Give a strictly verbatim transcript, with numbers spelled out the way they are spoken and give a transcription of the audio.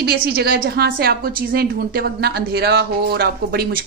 भी ऐसी जगह जहां से आपको चीजें ढूंढते वक्त ना अंधेरा हो और आपको बड़ी मुश्किल।